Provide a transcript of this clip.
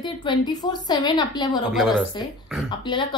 ती 24/7 आपल्या बरोबर आपल्याबरोबर असते. आपल्याला.